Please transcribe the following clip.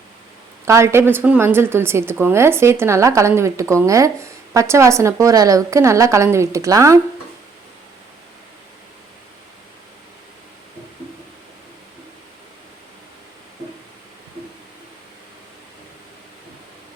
1/4 table spoon மஞ்சள் தூள் சேர்த்துக்கோங்க. சேர்த்து நல்லா கலந்து விட்டுக்கோங்க. பச்சை வாசனை போகிற அளவுக்கு நல்லா கலந்து விட்டுக்கலாம்.